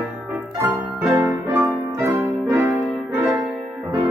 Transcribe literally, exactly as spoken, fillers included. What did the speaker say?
(no speech)